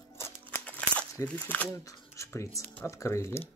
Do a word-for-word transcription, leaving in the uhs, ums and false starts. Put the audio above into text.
Следующий пункт. Шприц. Открыли.